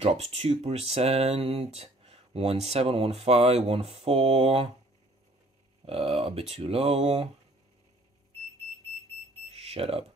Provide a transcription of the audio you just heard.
Drops 2%, 1.7, 1.5, 1.4, a bit too low. Shut up.